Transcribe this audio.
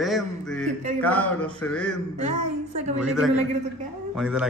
Vende, cabros, se vende. Ay, sácame la que no la quiero tocar. Bonita la.